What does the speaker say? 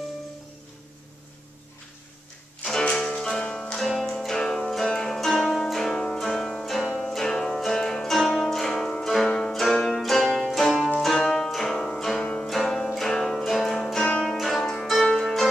(no speech)